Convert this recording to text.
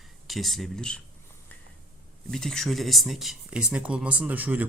Kesilebilir. Bir tek şöyle esnek. Esnek olmasını da şöyle.